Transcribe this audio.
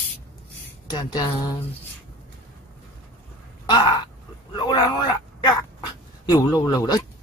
짠짠. 아! 올라, 올라, 올라! 야! 야, 올라, 올라, 올라.